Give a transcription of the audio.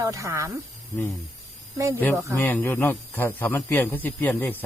เราถาม แม่น แม่นอยู่บ่คะ แม่นอยู่เนาะถ้ามันเปลี่ยนเขาสิเปลี่ยนเลข